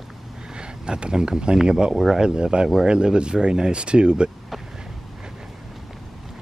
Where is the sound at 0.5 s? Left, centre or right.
Right.